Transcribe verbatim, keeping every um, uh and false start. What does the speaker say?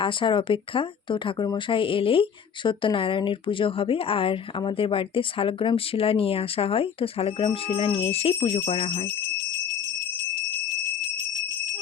আসার অপেক্ষা। তো ঠাকুরমশাই এলেই সত্যনারায়ণের পুজো হবে। আর আমাদের বাড়িতে শালগ্রাম শিলা নিয়ে আসা হয়, তো শালগ্রাম শিলা নিয়ে এসেই পুজো করা হয়।